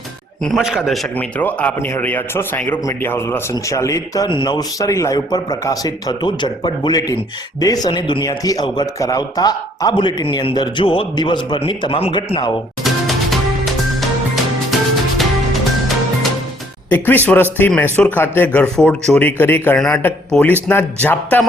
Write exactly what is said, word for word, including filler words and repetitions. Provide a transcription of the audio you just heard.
નમસ્કાર દર્શક મિત્રો, આપ નિહાળી રહ્યા છો સાંઈ group media house દ્વારા સંચાલિત નવસારી લાઈવ પર પ્રકાશિત થતું ઝટપટ બુલેટિન. દેશ અને દુનિયાથી અવગત કરાવતા આ બુલેટિનની અંદર જુઓ દિવસભરની તમામ ઘટનાઓ. એકવીસ વર્ષથી મૈસૂર ખાતે ઘરફોડ ચોરી કરી કર્ણાટક પોલીસના જાપ્તામાં.